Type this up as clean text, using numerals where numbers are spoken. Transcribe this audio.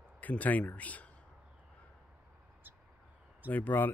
Containers. They brought